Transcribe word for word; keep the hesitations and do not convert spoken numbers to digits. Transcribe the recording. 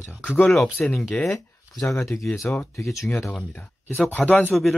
그거를 없애는 게 부자가 되기 위해서 되게 중요하다고 합니다. 그래서 과도한 소비를